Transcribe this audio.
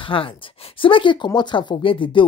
Hand. So make it come out for where they do.